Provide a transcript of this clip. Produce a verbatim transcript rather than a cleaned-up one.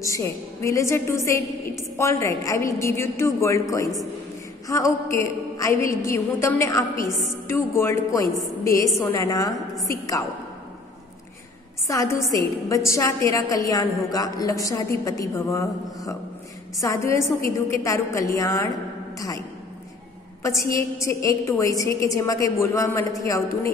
છે. Villager two said, "It's all right, I will give you two gold coins." હા, okay, I will give, હું તમને આપીશ, two gold coins, બે સોનાના સિક્કાઓ. Sadhu said, "बच्चा, तेरा कल्याण होगा, लक्षाधिपति भव." સાધુએ શું કીધું કે તારું કલ્યાણ થાય. પછી એક જે એક્ટ હોય છે કે જેમાં કંઈ બોલવામાં નથી આવતું ને.